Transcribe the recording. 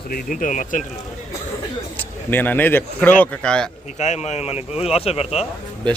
అసలు ఇది తింటే మచ్చ అంటున్నాను. నేను అనేది ఎక్కడో ఒక కాయ. ఈ కాయ మన వాట్సాప్ పెడతా. బెస్ట్.